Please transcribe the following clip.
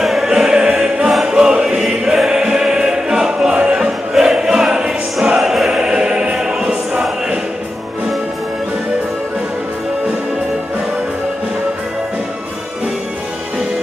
Neka gori, neka plane, neka ništa ne ostane.